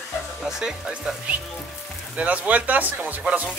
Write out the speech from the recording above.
Así, ahí está. Le das vueltas como si fueras un